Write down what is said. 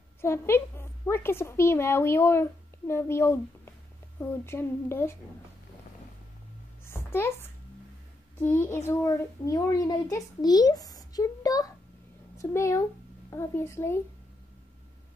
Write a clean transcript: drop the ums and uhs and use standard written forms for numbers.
So I think Rick is a female. We all know the old genders. Stisky is already, we already know Disky's gender. It's a male, obviously.